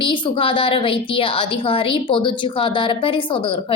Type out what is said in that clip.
சுகாதார வைத்திய அதிகாரி, பொது சுகாதார பரிசோதகர்கள்.